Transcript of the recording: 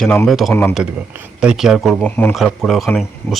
নামবে তখন নামতে দেবে। তাই কি আর করবো, মন খারাপ করে ওখানেই বসে।